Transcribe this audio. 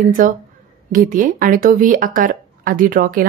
Inch घेते आणि तो व्ही आकार आधी ड्रॉ केला.